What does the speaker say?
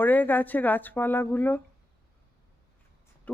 মরে গেছে গাছপালাগুলো।